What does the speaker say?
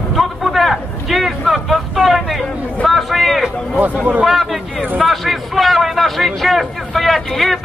Тут буде дійсно достойний нашої пам'яті, нашої слави, нашої честі стоять.